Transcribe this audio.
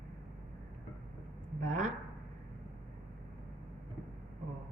Diba? Oh.